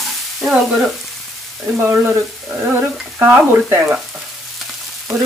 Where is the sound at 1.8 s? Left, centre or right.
Right.